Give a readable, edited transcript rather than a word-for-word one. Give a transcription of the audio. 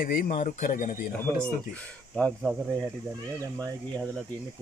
නෙවෙයි මාරු කරගෙන තියෙනවා. ඔබට ස්තුතියි. තාත් සසරේ හැටි දැනගෙන දැන් මම ගේ හදලා තියෙන්නේ.